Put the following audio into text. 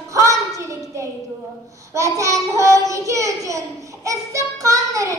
قانچىلىك دەيدۇ. ۋەتەن ھۆرلۈكى ئۈچۈن ئىسسىق قانلىرىنى.